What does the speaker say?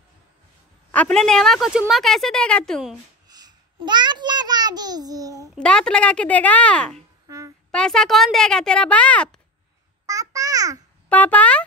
अपने नेहवा को चुम्मा कैसे देगा तू? दांत लगा दीजिए। दांत लगा के देगा? हाँ। पैसा कौन देगा, तेरा बाप? पापा। पापा?